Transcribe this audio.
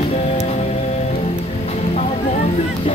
I want to.